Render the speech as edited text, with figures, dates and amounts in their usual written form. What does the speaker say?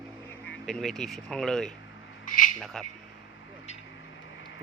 เป็นเวที10ห้องเลย นะครับ